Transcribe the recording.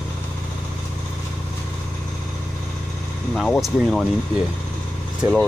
Now, what's going on in here? Tell.